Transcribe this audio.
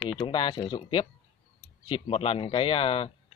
Thì chúng ta sử dụng tiếp xịt một lần cái.